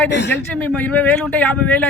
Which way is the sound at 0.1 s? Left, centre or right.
Left.